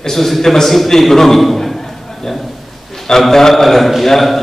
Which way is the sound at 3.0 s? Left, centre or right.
Centre.